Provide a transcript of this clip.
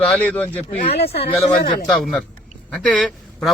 రాలేదు అని చెప్పి ఇవాళ వాళ్ళు చెప్తా ఉన్నారు. అంటే.